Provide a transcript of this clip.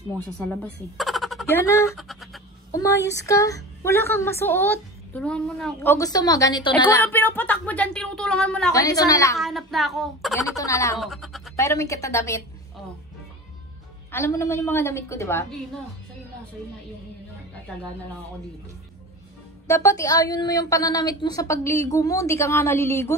Mosa sa labas eh. Yana, umayos ka. Wala kang masuot. Tulungan mo na ako. O gusto mo, ganito na lang. Eh kung ano pinuputak mo dyan, tinutulungan mo na ako. Hindi sana Ganito na lang. Nakahanap na ako. Ganito na lang. Oh. Pero may kita damit. Oh. Alam mo naman yung mga damit ko, di ba? Hindi na. Sa'yo na, sa'yo na. Yung ina na. Tataga na lang ako dito. Dapat iayon mo yung pananamit mo sa pagligo mo. Hindi ka nga naliligo.